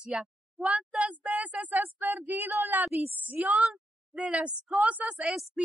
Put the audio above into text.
¿Cuántas veces has perdido la visión de las cosas espirituales?